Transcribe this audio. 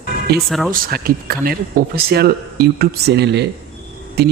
এছাড়াও শাকিব খানের official YouTube চ্যানেলে তিনি।